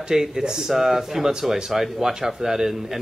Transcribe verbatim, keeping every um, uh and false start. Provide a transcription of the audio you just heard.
Update, it's uh, a few months away, so I'd watch out for that in end.